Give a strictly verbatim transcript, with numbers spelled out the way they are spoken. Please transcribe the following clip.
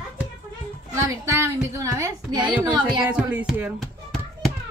La Virtana me invitó una vez. De ahí no Ah, yo pensé que eso había comido. le hicieron.